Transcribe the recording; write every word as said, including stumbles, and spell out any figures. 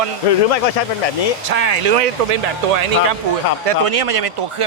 หรือหรือไม่ก็ใช้เป็นแบบนี้ ใช่หรือไม่ตัวเป็นแบบตัวไอ้นี่ ครับ ก้ามปู ครับ แต่ตัวนี้มันจะเป็นตัวเคลือบ